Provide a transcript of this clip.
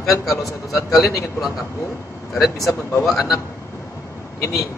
Kan kalau suatu saat kalian ingin pulang kampung, kalian bisa membawa anak ini.